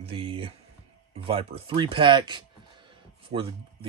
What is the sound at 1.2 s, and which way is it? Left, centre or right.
Speech, centre.